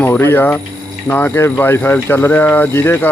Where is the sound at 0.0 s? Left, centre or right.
Left.